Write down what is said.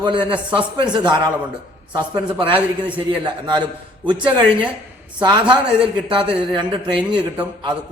അതുപോലെ തന്നെ സസ്പെൻസ് ധാരാളമുണ്ട്. സസ്പെൻസ് പറയാതിരിക്കുന്നത് ശരിയല്ല. എന്നാലും ഉച്ച കഴിഞ്ഞ് സാധാരണ ഇതിൽ കിട്ടാത്ത രീതിയിൽ 2 ട്രെയിനിങ് കിട്ടും. അത്.